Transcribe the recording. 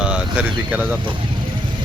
खरेदी केला जातो.